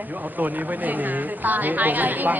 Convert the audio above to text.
อยู่เอาตัวนี้ไว้ในนี้ คล้ายๆกัน